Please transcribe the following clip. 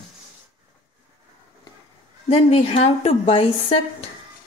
Then we have to bisect.